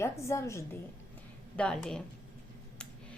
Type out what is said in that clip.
Як завжди. Далі.